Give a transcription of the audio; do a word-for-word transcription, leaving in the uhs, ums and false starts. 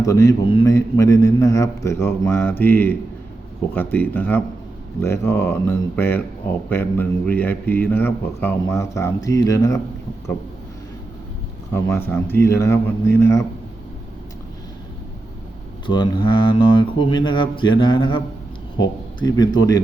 ตัวนี้ผมไม่ไม่ได้เน้นนะครับ แต่ก็มาที่ ปกตินะครับ และก็หนึ่งแปดออกแปดหนึ่ง วี ไอ พี นะครับก็เข้ามาสามที่เลยนะครับกับ เข้ามาสามที่เลยนะครับ วันนี้นะครับ ส่วนฮานอยคู่มิตรนะครับ เสียดายนะครับหกที่เป็นตัวเด่น